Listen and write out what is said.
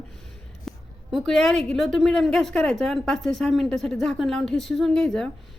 उकळी आली की low to medium gas करायचं आणि 5 ते 6 मिनटासाठी झाकण लावून हे शिजवून घ्यायचं.